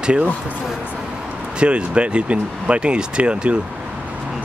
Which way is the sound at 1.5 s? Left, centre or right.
Right.